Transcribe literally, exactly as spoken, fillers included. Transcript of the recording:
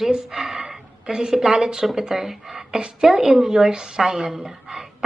Kasi si planet Jupiter is still in your sign.